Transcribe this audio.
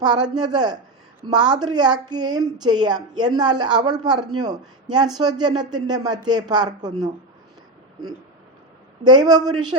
പറഞ്ഞത് മാതൃകയാക്കുകയും ചെയ്യാം. എന്നാൽ അവൾ പറഞ്ഞു, ഞാൻ സ്വജനത്തിന്റെ മധ്യേ പാർക്കുന്നു. ദൈവപുരുഷൻ.